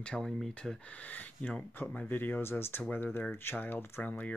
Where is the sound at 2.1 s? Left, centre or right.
Left.